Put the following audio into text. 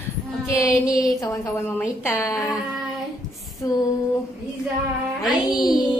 Okey, ni kawan-kawan Mama Ita. Hai. Su, Liza. Aini.